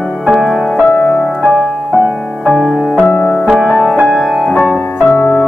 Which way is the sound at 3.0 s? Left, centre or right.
Centre.